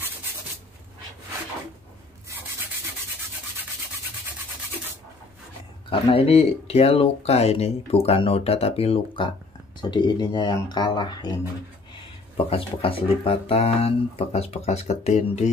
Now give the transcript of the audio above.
Karena ini dia luka, ini bukan noda tapi luka. Jadi ininya yang kalah ini. Bekas-bekas lipatan, bekas-bekas ketindih.